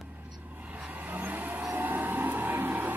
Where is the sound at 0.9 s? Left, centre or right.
Right.